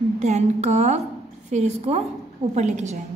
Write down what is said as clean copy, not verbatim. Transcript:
Then curve, फिर इसको ऊपर लेके जाएंगे।